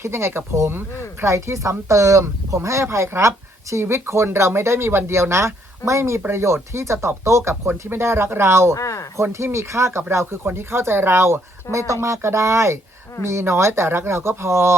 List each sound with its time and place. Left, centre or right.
0.0 s speech: right
7.7 s speech: right
8.7 s speech: left
9.2 s speech: right